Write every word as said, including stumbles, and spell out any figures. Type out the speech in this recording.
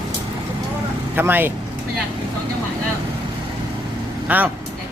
ทำไม ไม่อยากอยู่สองจังหวัดแล้ว อ้าว